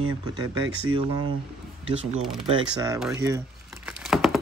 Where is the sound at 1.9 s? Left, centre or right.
Right.